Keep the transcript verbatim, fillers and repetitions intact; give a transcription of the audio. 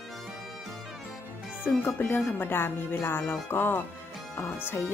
ซึ่งก็เป็นเรื่องธรรมดามีเวลาเราก็ ใช้